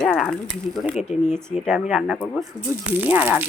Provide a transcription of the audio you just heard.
আর আলু ঝিঝি করে কেটে নিয়েছি। এটা আমি রান্না করব শুধু ঝিঙে আর আলু।